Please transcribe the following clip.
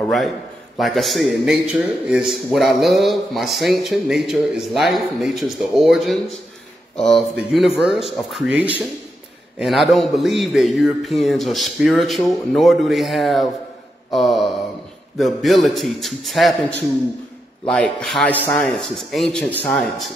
All right. Like I said, nature is what I love. My sanction, nature is life. Nature is the origins of the universe, of creation. And I don't believe that Europeans are spiritual, nor do they have the ability to tap into like high sciences, ancient sciences.